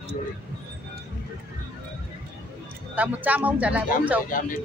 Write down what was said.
Tầm 100 ông trả lại 40.